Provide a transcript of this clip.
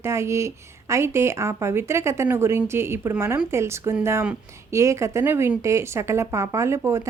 అయితే ఆ పవిత్ర కథను గురించి ఇప్పుడు మనం తెలుసుకుందాం. ఏ కథను వింటే సకల పాపాలు పోతాయి.